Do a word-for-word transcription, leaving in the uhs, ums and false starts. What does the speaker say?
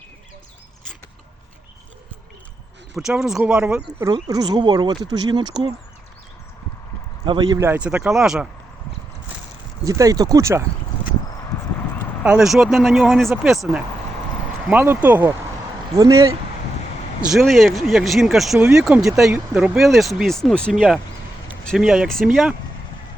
Почав розговорювати, розговорювати ту жіночку, а виявляється, така лажа. Дітей то куча, але жодне на нього не записане. Мало того, вони жили як, як жінка з чоловіком, дітей робили собі, ну, сім'я, сім'я як сім'я.